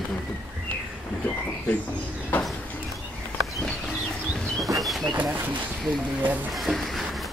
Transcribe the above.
Make an entrance through the